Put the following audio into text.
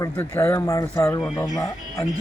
KM Mani sir കൊണ്ടുവന്ന 5.